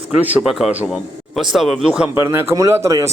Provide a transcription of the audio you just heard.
Включу, покажу вам. Поставив 2-амперний акумулятор, я.